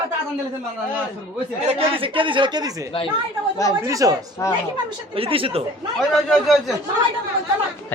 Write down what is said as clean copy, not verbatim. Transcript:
এটা কে দিছে? কে দিছে? এটা কে দিছে? তুই দিছস? ওই যে দিছে তো।